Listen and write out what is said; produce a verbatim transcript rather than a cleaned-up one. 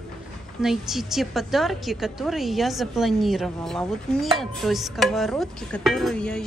Найти те подарки, которые я запланировала. Вот нет той сковородки, которую я